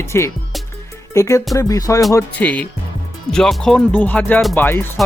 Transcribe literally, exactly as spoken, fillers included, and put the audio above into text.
এক্ষেত্রে বিষয় হচ্ছে, যখন দু হাজার বাইশ।